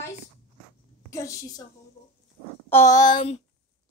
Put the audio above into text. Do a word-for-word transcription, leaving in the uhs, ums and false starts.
Guys, because she's so horrible. Um.